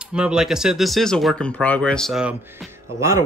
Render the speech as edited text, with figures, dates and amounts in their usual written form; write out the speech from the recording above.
But like I said, this is a work in progress. A lot of